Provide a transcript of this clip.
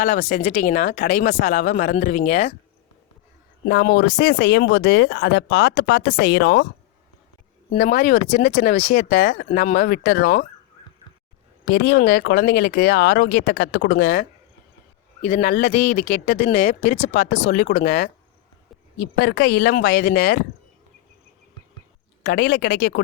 மசாலாவை செஞ்சிட்டிங்கன்னா கடை மசாலாவை மறந்துடுவீங்க. நாம் ஒரு விஷயம் செய்யும்போது அதை பார்த்து பார்த்து செய்கிறோம். இந்த மாதிரி ஒரு சின்ன சின்ன விஷயத்த நம்ம விட்டுடுறோம். பெரியவங்க குழந்தைங்களுக்கு ஆரோக்கியத்தை கற்றுக் கொடுங்க. இது நல்லது, இது கெட்டதுன்னு பிரித்து பார்த்து சொல்லிக் கொடுங்க. இப்போ இருக்க இளம் வயதினர் கடையில் கிடைக்கக்கூடிய.